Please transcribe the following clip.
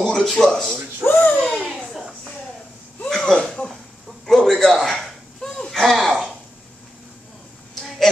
Who to trust. Glory to God. How?